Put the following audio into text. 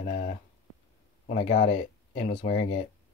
And when I got it and was wearing it,